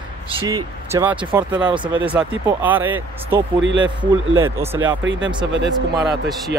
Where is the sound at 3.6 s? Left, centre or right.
Right.